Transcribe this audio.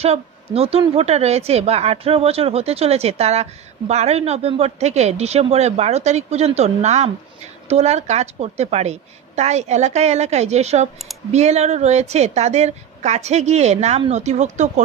সব নতুন ভোটার রয়েছে বা 18 বছর হতে চলেছে, তারা 12ই নভেম্বর থেকে ডিসেম্বরের 12 তারিখ পর্যন্ত নাম তোলার কাজ করতে পারে। তাই এলাকায় এলাকায় যেসব বিএলআরও রয়েছে, তাদের কাছে গিয়ে নাম নথিভুক্ত।